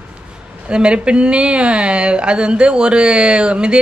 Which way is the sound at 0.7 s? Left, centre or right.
Centre.